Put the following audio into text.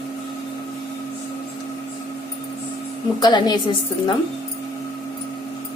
ముక్కలన్నీ వేసేస్తున్నాం.